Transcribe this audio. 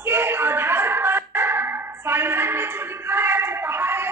के आधार पर फाहियान ने जो लिखा है, जो कहा है।